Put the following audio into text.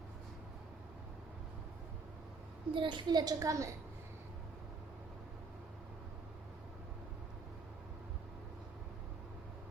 Teraz chwilę czekamy.